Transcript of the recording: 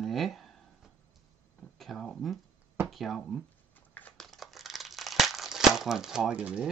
There. Carlton. Cyclone Tiger there.